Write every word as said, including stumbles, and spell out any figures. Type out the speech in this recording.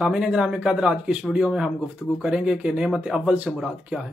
सामीन गिरामी कद्र, आज की इस वीडियो में हम गुफ्तगू करेंगे कि नेमत अव्वल से मुराद क्या है।